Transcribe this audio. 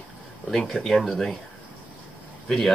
Link at the end of the video.